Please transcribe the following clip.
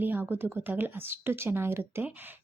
ಆಗೋದು ಗೊತ್ತಾಗಲ್ಲ, ಅಷ್ಟು ಚೆನ್ನಾಗಿರುತ್ತೆ.